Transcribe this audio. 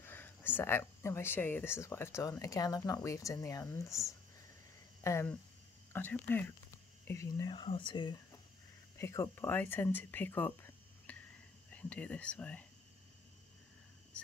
So if I show you, this is what I've done. Again, I've not weaved in the ends. I don't know if you know how to pick up, but I tend to pick up, I can do it this way.